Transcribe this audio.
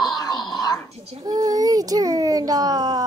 I turned off.